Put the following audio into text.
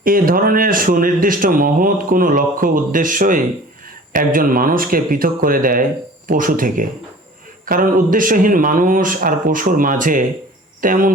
এ ধরনের সুনির্দিষ্ট মহৎ কোনো লক্ষ্য উদ্দেশ্যই একজন মানুষকে পৃথক করে দেয় পশু থেকে। কারণ উদ্দেশ্যহীন মানুষ আর পশুর মাঝে তেমন